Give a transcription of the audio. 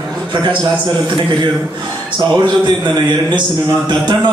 Prakash Raj sir ಅಂತಲೇ ಕರೆಯೋದು. So ಅವ್ರ ಜೊತೆ ನನ್ನ ಎರಡನೇ ಸಿನಿಮಾ ದತ್ತಣ್ಣ.